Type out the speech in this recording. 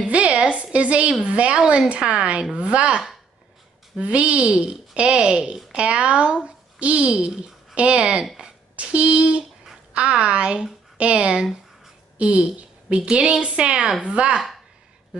This is a Valentine. V. V A L E N T I N E. Beginning sound, V.